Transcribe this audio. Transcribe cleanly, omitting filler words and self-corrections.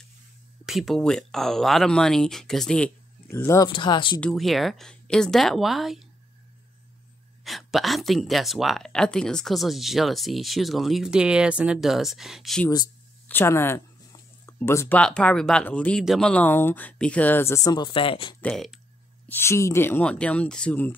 people with a lot of money because they loved how she do hair? Is that why? But I think that's why. I think it's because of jealousy. She was going to leave their ass in the dust. She was probably about to leave them alone because the simple fact that she didn't want them to